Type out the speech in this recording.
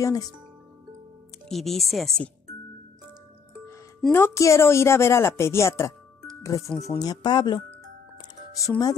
Y dice así. No quiero ir a ver a la pediatra, refunfuña Pablo. Su madre.